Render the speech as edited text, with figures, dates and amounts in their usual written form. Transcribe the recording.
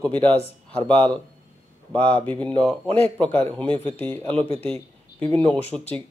কবিরাজ, হার্বাল বা বিভিন্ন অনেক প্রকার হোমিওপ্যাথি, অ্যালোপ্যাথি বিভিন্ন ওষুধ।